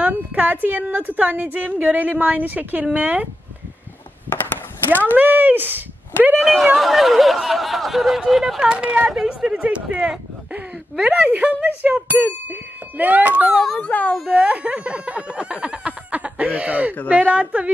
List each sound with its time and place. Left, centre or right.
0.0 s a woman's voice: right
4.3 s a sound: left
5.1 s a woman's voice: right
6.4 s speech: centre
8.5 s speech: right
9.1 s speech: centre
9.6 s speech: right
10.5 s a sound: right
11.2 s a woman's voice: right
13.7 s speech: left
14.3 s a woman's voice: right